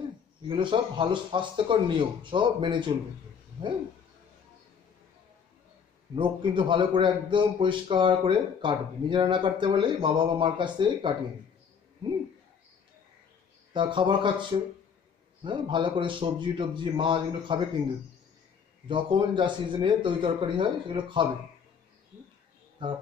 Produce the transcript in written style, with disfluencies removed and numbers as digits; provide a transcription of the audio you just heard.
এগুলো সব ভালো স্বাস্থ্যকর নিয়ম, সব মেনে চলবে। হ্যাঁ, নখ কিন্তু ভালো করে একদম পরিষ্কার করে কাটবে, নিজেরা না কাটতে পারলে বাবা বা মার কাছ থেকে কাটিয়ে নেবে। তা খাবার খাচ্ছ, হ্যাঁ, ভালো করে সবজি টবজি মাছ এগুলো খাবে কিন্তু, যখন যা সিজনে তরি তরকারি হয় সেগুলো খাবে। তারপর।